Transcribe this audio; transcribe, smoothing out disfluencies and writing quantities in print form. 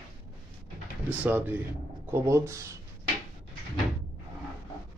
These are the cupboards.